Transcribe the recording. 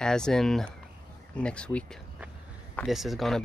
As in next week, this is gonna